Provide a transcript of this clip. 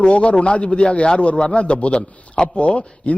ரோக ருணாதிபதியாக யார் வருவார்னா இந்த புதன். அப்போ